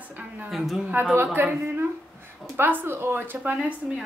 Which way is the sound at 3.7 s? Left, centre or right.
Centre.